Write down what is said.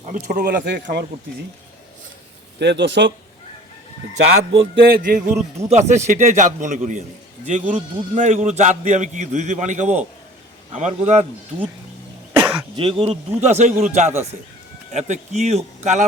আমি ছোটোবেলা থেকে খামার করতেছি। তো দর্শক, জাত বলতে যে গরুর দুধ আছে সেটাই জাত মনে করি আমি। যে গরুর দুধ নাই, ওই গরুর জাত দিয়ে আমি কি ধুই দিয়ে পানি খাবো? আমার কথা দুধ, যে গরুর দুধ আছে ওই গরুর জাত আছে। এতে কি কালার।